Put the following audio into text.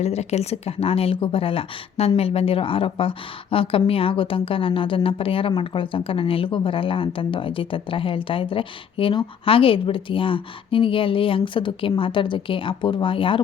ಹೇಳಿದ್ರೆ ಕೆಲಸಕ್ಕೆ ನಾನು ಎಲ್ಲಿಗೂ ಬರಲ್ಲ, ನನ್ನ ಮೇಲೆ ಬಂದಿರೋ ಆರೋಪ ಕಮ್ಮಿ ಆಗೋ ತನಕ, ನಾನು ಅದನ್ನು ಪರಿಹಾರ ಮಾಡ್ಕೊಳ್ಳೋ ತನಕ ನಾನು ಎಲ್ಲಿಗೂ ಬರಲ್ಲ ಅಂತಂದು ಅಜಿತ್ ಹತ್ರ ಹೇಳ್ತಾ ಇದ್ದರೆ, ಏನು ಹಾಗೆ ಇದ್ಬಿಡ್ತೀಯಾ, ನಿನಗೆ ಅಲ್ಲಿ ಹಂಗ್ಸೋದಕ್ಕೆ ಮಾತಾಡೋದಕ್ಕೆ ಅಪೂರ್ವ ಯಾರು?